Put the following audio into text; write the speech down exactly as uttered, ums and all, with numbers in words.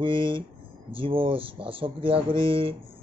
ହୁଏ। ଜୀବ ଶ୍ୱାସକ୍ରିୟା କରେ।